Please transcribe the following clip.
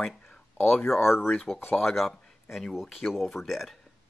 All of your arteries will clog up and you will keel over dead.